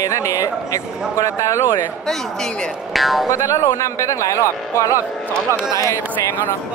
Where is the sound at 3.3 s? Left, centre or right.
Left.